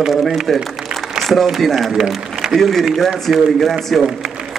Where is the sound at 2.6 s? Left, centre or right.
Centre.